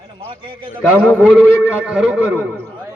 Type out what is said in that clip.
કામું બોલું એક આ ખરું કરું.